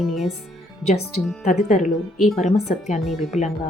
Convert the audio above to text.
Justin తదితరులు ఈ పరమసత్యాన్ని విపులంగా